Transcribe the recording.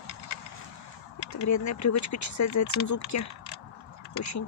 Это вредная привычка чесать зайцем зубки. Очень.